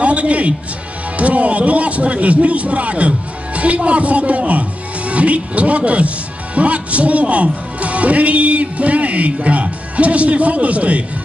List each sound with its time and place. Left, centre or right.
0.0 s a man's voice: right